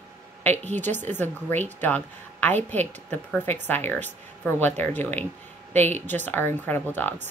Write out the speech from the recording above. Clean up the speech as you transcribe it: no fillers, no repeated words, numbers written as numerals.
He just is a great dog. I picked the perfect sires for what they're doing. They just are incredible dogs.